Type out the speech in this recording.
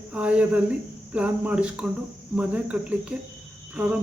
ಆಯದಲ್ಲಿ plan ಮಾಡಿಸ್ಕೊಂಡು ಮನೆ ಕಟ್ಟಲಿಕ್ಕೆ ಪ್ರಾರಂಭ.